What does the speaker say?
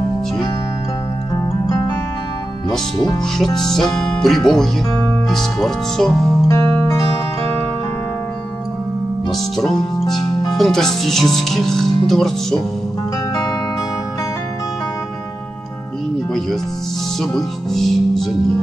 Наслушаться прибоя и скворцов, настроить фантастических дворцов и не бояться быть за них.